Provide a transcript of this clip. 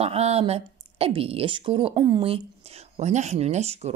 الطعام. أبي يشكر أمي ونحن نشكر.